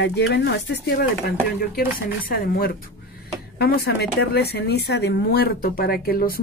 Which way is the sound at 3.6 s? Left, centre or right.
Left.